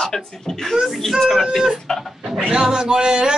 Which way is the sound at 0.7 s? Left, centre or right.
Centre.